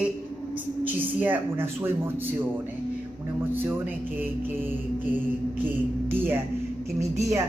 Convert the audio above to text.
Ci sia una sua emozione, un'emozione che mi dia.